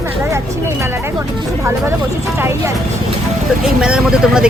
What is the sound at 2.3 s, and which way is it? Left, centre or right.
Speech, centre.